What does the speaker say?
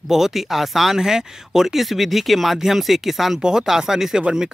बहुत ही आसान है और इस विधि के माध्यम से किसान बहुत आसानी से वर्मी।